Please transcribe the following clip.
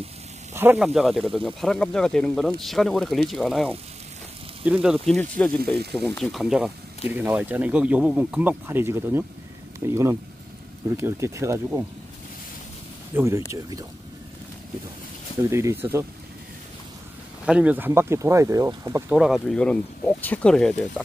파란 감자가 되거든요. 파란 감자가 되는 거는 시간이 오래 걸리지가 않아요. 이런 데도 비닐 찢어진다. 이렇게 보면 지금 감자가 이렇게 나와 있잖아요. 이거 이 부분 금방 파래지거든요. 이거는 이렇게 캐가지고 여기도 있죠. 여기도 이렇게 있어서 다니면서 한 바퀴 돌아야 돼요. 한 바퀴 돌아가지고 이거는 꼭 체크를 해야 돼요. 싹.